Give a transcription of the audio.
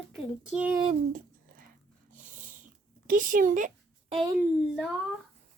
Bakın ki şimdi Ella.